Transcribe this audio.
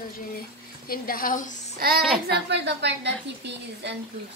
Children in the house. Except for the part that he pees and poops.